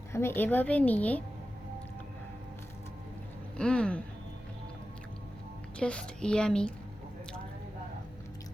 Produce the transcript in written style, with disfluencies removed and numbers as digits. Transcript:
আমি এভাবে নিয়ে, জাস্ট ইয়ামি।